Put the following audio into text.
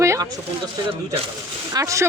ভাইয়া? 850 টাকা, দুইটা কালার। 800।